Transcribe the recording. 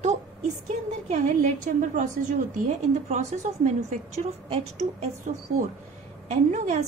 तो इसके अंदर क्या है, lead chamber process जो होती है, in the process of manufacture of H2SO4 NO gas।